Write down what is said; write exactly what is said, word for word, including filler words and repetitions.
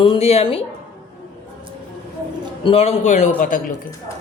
নুন দিয়ে আমি নরম করে নেবো পাতাগুলোকে।